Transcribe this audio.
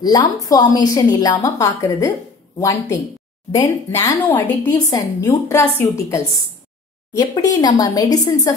Lump formation இல்லாம பாக்குறது one thing. Then nano additives and nutraceuticals. எப்படி நம்ம மெடிசின்ஸை